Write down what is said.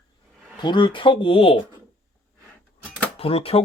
불을 켜고.